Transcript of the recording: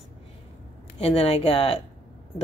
And then I got the